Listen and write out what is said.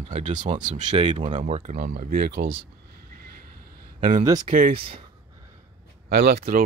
I just want some shade when I'm working on my vehicles. And in this case, I left it over.